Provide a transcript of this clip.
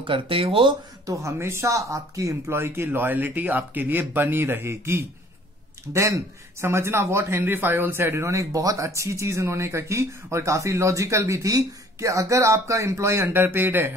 करते हो तो हमेशा आपकी एम्प्लॉय की लॉयल्टी आपके लिए बनी रहेगी। Then समझना what Henry Fayol said, इन्होंने एक बहुत अच्छी चीज उन्होंने कही और काफी लॉजिकल भी थी कि अगर आपका एम्प्लॉय अंडरपेड है।